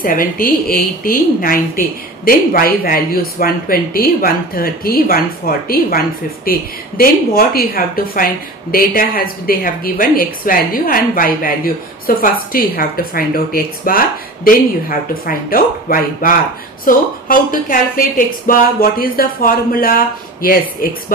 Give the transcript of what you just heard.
70, 80, 90. Then Y values 120, 130, 140, 150. Then what you have to find? Data has, they have given X value and Y value. So first you have to find out X bar, then you have to find out Y bar. So how to calculate X bar? What is the formula? Yes, X bar.